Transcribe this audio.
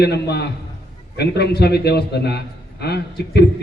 ನಮ್ಮ ವೆಂಕಟರಮಣ ಸ್ವಾಮಿ ದೇವಸ್ಥಾನ, ಚಿಕ್ಕ ತಿರುಪತಿ.